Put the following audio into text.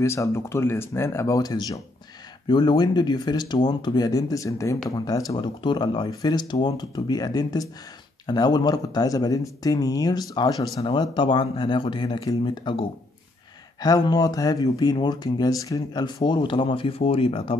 بيسأل دكتور الأسنان about his job. بيقول له when did you first want to be a dentist؟ أنت إمتى كنت عايز تبقى دكتور؟ قال له I first wanted to be a dentist، أنا أول مرة كنت عايز أبقى dentist 10 years، 10 سنوات. طبعا هناخد هنا كلمة ago. How not have you been working at this clinic؟ قال for، وطالما في for يبقى طبعا.